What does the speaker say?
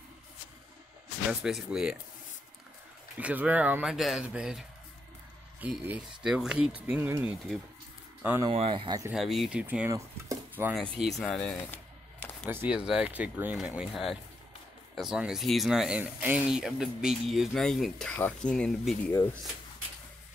And that's basically it. Because we're on my dad's bed. He still keeps being on YouTube. I don't know why. I could have a YouTube channel as long as he's not in it. That's the exact agreement we had. As long as he's not in any of the videos, not even talking in the videos.